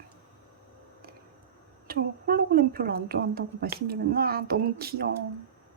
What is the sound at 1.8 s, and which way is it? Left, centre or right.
Speech, right.